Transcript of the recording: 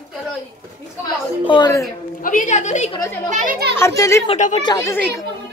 चलो जी, इसको और अब ये ज्यादा सही करो, चलो। अब जल्दी फटाफट ज्यादा सही करो।